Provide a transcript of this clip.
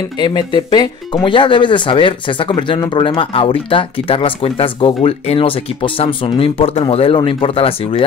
MTP. Como ya debes de saber, se está convirtiendo en un problema ahorita quitar las cuentas Google en los equipos Samsung. No importa el modelo, no importa la seguridad.